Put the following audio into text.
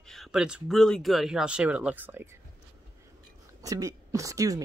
But it's really good. Here, I'll show you what it looks like. Excuse me.